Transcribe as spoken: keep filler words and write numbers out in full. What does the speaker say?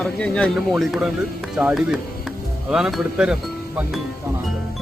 നിറഞ്ഞു കഴിഞ്ഞാൽ അതിന്റെ മുകളിൽ കൂടെ അങ്ങട് ചാടി വരും. അതാണ് ഇവിടുത്തെ രസം, ഭംഗി കാണാനുള്ളത്.